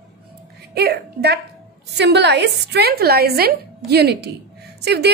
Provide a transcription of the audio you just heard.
That symbolize strength lies in unity. So if